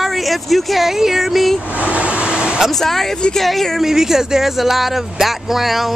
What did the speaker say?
If you can't hear me. I'm sorry if you can't hear me because there's a lot of background.